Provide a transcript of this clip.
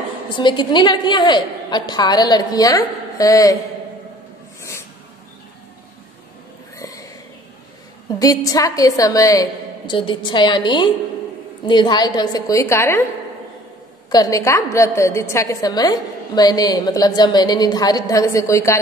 उसमें कितनी लड़कियां हैं? 18 लड़कियां हैं। दीक्षा के समय, जो दीक्षा यानी निर्धारित ढंग से कोई कार्य करने का व्रत, दीक्षा के समय मैंने, मतलब जब मैंने निर्धारित ढंग से कोई कार्य।